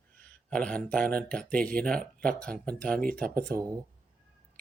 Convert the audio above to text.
arahantānañca tejena rakkhaṃ bandhāmi sabbaso.